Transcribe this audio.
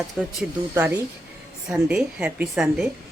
আজকে হচ্ছে 2 তারিখ, Sunday, happy Sunday.